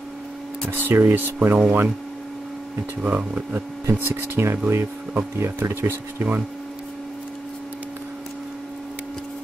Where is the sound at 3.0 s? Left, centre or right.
Right.